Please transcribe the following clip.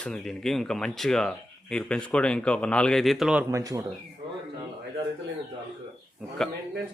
దీనికి ఇంకా మంచిగా మీరు పెంచుకోవడం ఇంకా ఒక 4-5 ఈతల వరకు మంచిగా ఉంటుంది. చాలా 5-6 ఈతలు. ఇంకా. మెయింటెనెన్స్.